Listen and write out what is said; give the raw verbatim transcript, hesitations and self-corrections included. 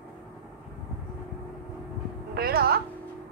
ಬೇಡ.